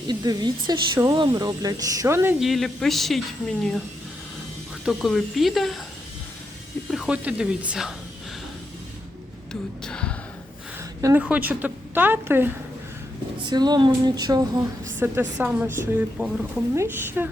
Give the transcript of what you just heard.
І дивіться, що вам роблять. Щонеділі пишіть мені, хто коли піде, і приходьте, дивіться. Тут. Я не хочу топтати. В цілому нічого, все те саме, що і поверхом нижче.